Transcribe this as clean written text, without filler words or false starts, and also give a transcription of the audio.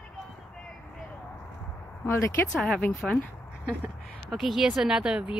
Well, the kids are having fun. Okay, here's another view.